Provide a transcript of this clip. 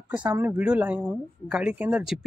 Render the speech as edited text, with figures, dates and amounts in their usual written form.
आपके सामने वीडियो लाया हूँ गाड़ी के अंदर।